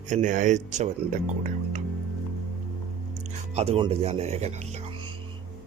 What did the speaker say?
എന്നെ അയച്ചവന്റെ കൂടെയുണ്ട്. അതുകൊണ്ട് ഞാൻ ഏകനല്ല.